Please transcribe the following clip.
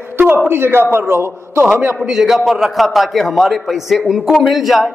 तुम अपनी जगह पर रहो। तो हमें अपनी जगह पर रखा ताकि हमारे पैसे उनको मिल जाए।